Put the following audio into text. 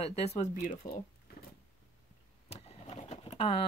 But this was beautiful.